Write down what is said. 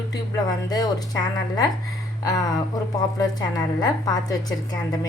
யூடியூப்பில் வந்து ஒரு சேனலில், ஒரு பாப்புலர் சேனலில் பார்த்து வச்சுருக்கேன் அந்த.